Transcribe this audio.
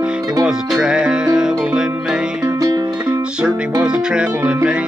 He was a traveling man, certainly was a traveling man.